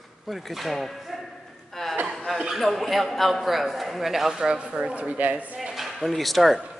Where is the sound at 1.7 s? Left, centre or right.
Centre.